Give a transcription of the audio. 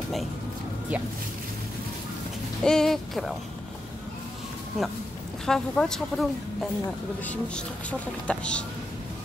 Mee. Ja. Ik wel. Nou, ik ga even boodschappen doen en jullie zien me straks wat lekker thuis.